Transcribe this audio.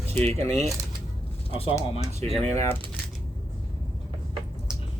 ฉีกอันนี้ เอาซองออกมา ฉีกอันนี้นะครับ